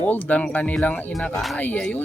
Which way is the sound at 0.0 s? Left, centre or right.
Centre.